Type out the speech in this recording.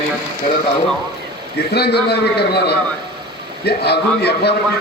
करत आहोत. तिसरा निर्णय आम्ही करणार आहे की अजून FRP.